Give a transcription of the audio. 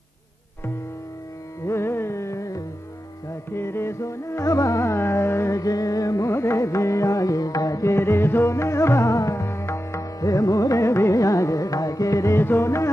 सखी रे सोनवा जे मोरे पिया, सखी रे सोनवा मोरे पिया, सखी रे सोनवा।